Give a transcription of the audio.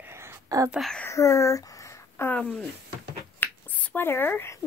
of her sweater.